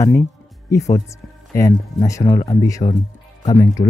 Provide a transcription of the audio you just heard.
Efforts and national ambition coming to.